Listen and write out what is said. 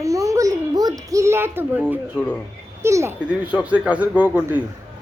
মঙ্গল বুধ কিল্লা এত বড়। বুধ ছোট। কিল্লা। পৃথিবীর সবচেয়ে কাছের গ্রহ কোনটি?